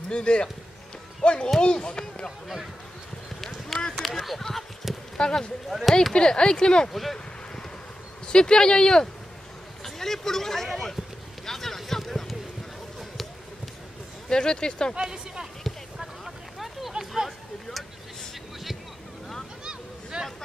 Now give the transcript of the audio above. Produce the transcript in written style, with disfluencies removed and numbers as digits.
M'énerve. Oh, il me rend ouf. Pas grave. Allez, allez Clément. Super Yaya. Allez, Polo, allez. Bien joué Tristan.